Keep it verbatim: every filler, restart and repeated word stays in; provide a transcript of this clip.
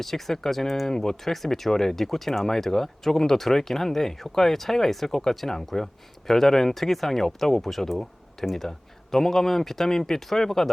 식스까지는 뭐 투엑스비 듀얼에 니코틴아마이드가 조금 더 들어있긴 한데 효과에 차이가 있을 것 같지는 않고요. 별다른 특이사항이 없다고 보셔도 됩니다. 넘어가면 비타민 비 십이가.